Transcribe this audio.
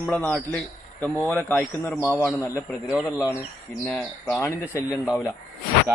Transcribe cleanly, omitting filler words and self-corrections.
നമ്മളെ നാട്ടിൽ ഇഷ്ടംപോലെ കായ്ക്കുന്ന ഒരു മാവാണ്, നല്ല പ്രതിരോധമുള്ളതാണ്. പിന്നെ പ്രാണിന്റെ ശല്യം ഉണ്ടാവില്ല.